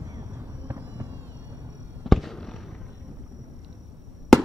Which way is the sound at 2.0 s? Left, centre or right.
Centre.